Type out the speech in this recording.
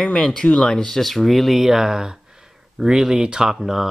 Iron Man 2 line is just really, really top notch.